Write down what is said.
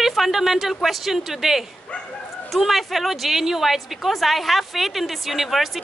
Very fundamental question today to my fellow JNUites, because I have faith in this university.